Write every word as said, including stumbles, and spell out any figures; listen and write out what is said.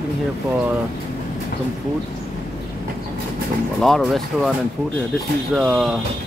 Here for some food. Some, a lot of restaurant and food here. This is uh,